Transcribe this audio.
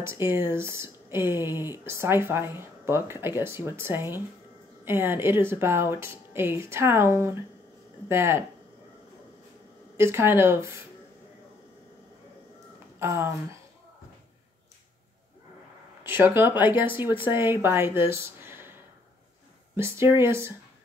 It is a sci-fi book, I guess you would say, and it is about a town that is kind of shook up, I guess you would say, by this mysterious